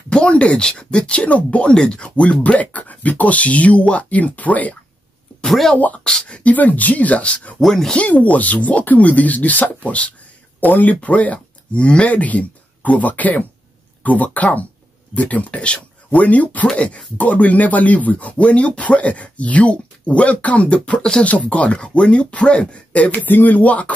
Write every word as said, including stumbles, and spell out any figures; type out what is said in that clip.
Bondage, the chain of bondage will break because you are in prayer. Prayer works. Even Jesus, when he was walking with his disciples, only prayer made him to overcome, to overcome the temptation. When you pray, God will never leave you. When you pray, you welcome the presence of God. When you pray, everything will work.